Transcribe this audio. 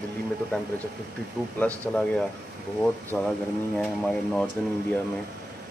दिल्ली में तो temperature 52 plus चला गया। बहुत ज़्यादा गर्मी है हमारे नॉर्दर्न इंडिया में।